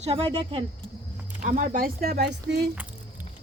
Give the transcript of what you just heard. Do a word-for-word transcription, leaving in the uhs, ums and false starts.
সবাই দেখেন আমার বাইস্তা বাইস্তি।